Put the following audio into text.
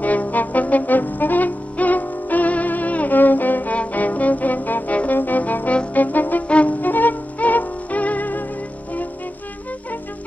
(no speech)